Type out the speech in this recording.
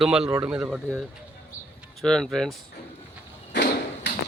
కుటుంబాలు రోడ్డు మీద పడి చూడండి ఫ్రెండ్స్.